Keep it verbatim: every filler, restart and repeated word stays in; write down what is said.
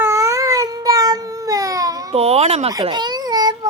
പോണം മക്കളെ.